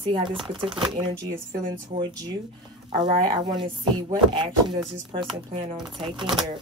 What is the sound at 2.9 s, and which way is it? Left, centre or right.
Speech, centre.